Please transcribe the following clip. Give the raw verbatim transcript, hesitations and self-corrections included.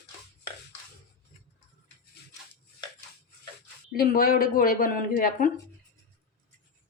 लिंबू एवढे गोळे बनवून घेऊया आपण.